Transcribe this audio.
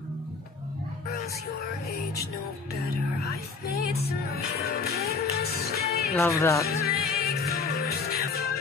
Girls your age know better. I've made some real big mistakes. Love that.